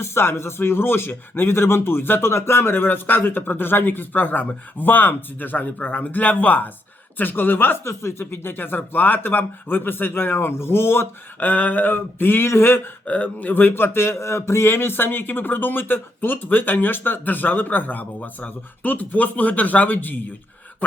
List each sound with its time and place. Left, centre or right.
0.0 s speech: left
2.2 s speech: left
11.3 s speech: left
13.1 s speech: left